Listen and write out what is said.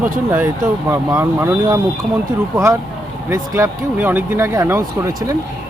বছর না, এ তো মাননীয় মুখ্যমন্ত্রীর উপহার প্রেস ক্লাবকে উনি অনেকদিন আগে অ্যানাউন্স করেছিলেন।